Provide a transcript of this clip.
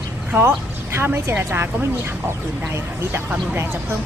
เพราะถ้าไม่เจรจาก็ไม่มีทางออกอื่นใดค่ะมีแต่ความรุนแรงจะเพิ่ม